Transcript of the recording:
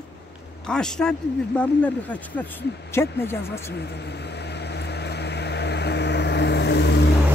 Къачда, ма быллай бир къачыкъда тюшдюм, кетмей джазгъа чыгъа эди.